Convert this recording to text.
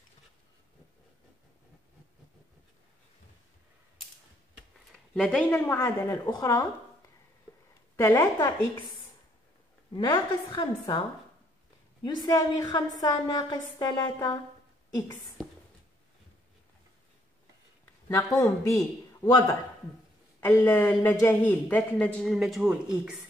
لدينا المعادلة الأخرى 3x ناقص 5 يساوي 5 ناقص 3x. نقوم بوضع المجاهيل ذات المجهول x.